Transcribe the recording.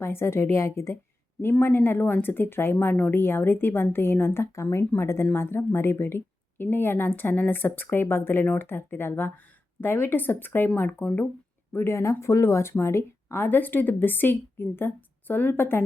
ಪಾಯಸ ರೆಡಿಯಾಗಿದೆ. ನಿಮ್ಮ ಮನೆಯಲ್ಲೂ ಒಂದು ಸತಿ ಟ್ರೈ ಮಾಡಿ ನೋಡಿ, ಯಾವ ರೀತಿ ಬಂತು ಏನು ಅಂತ ಕಮೆಂಟ್ ಮಾಡೋದನ್ನು ಮಾತ್ರ ಮರಿಬೇಡಿ. ಇನ್ನು ಯಾರು ನನ್ನ ಚಾನಲ್ನ ಸಬ್ಸ್ಕ್ರೈಬ್ ಆಗದಲ್ಲೇ ನೋಡ್ತಾ ಇರ್ತೀರಲ್ವ, ದಯವಿಟ್ಟು ಸಬ್ಸ್ಕ್ರೈಬ್ ಮಾಡಿಕೊಂಡು ವಿಡಿಯೋನ ಫುಲ್ ವಾಚ್ ಮಾಡಿ. ಆದಷ್ಟು ಇದು ಬಿಸಿಗಿಂತ ಸ್ವಲ್ಪ ತಣ್ಣ.